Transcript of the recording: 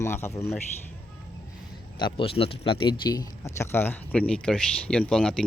Mga ka-farmers. Tapos Nutriplant AG at saka Green Acres. Yun po ang ating